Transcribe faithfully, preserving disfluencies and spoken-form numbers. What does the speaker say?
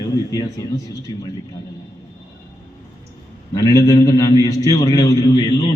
ಅವರು ಇತಿಹಾಸವನ್ನು ಸೃಷ್ಟಿ ಮಾಡಲಿಕ್ಕಾಗಲ್ಲ. ನಾನು ಹೇಳೋದ್ರಿಂದ ನಾನು ಎಷ್ಟೇ ಹೊರಗಡೆ ಹೋದ್ರು ಎಲ್ಲೋ.